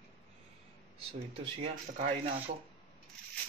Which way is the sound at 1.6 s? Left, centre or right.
Right.